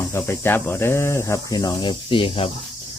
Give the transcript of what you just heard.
ก็ไปจับเอาเด้อครับ พี่น้อง FC ครับ